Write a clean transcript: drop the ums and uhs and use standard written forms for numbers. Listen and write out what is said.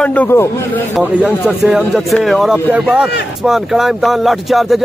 को यंगस्टर से अमजद से और अब एक बार उस्मान कड़ा इम्तिहान लाठीचार्ज।